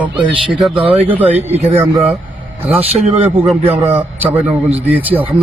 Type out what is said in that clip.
সেটার ধারাবাহিকতায় এখানে আমরা রাজশাহী বিভাগের প্রোগ্রামটি আমরা চাঁপাইনবাবগঞ্জে দিয়েছি।